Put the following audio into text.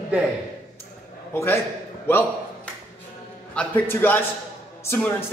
Day. Okay, well, I've picked two guys similar in